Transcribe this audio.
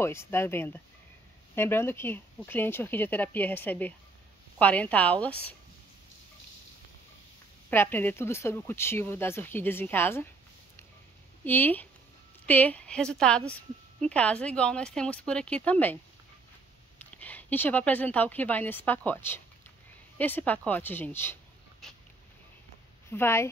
Depois da venda. Lembrando que o cliente Orquideoterapia recebe 40 aulas para aprender tudo sobre o cultivo das orquídeas em casa e ter resultados em casa igual nós temos por aqui também. A gente vai apresentar o que vai nesse pacote. Esse pacote, gente, vai